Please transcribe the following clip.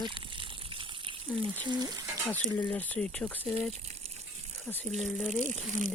Onun için fasulyeler suyu çok sever. Fasulyeleri 2 günde.